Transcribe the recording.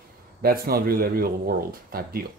That's not really a real world type deal.